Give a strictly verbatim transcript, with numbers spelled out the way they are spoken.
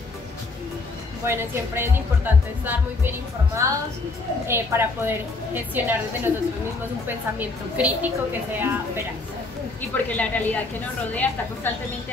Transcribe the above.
Bueno, siempre es importante estar muy bien informados eh, para poder gestionar desde nosotros mismos un pensamiento crítico que sea veraz. Y porque la realidad que nos rodea está constantemente